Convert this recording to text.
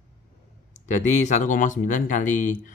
Jadi 1,9 kali.